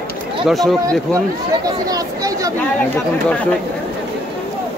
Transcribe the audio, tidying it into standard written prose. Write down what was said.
দর্শক দেখুন, দেখুন দর্শক।